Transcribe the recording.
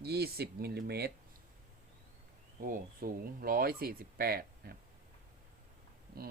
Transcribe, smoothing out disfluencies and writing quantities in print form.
20มิลลิเมตร โอ้ สูง 148นะครับ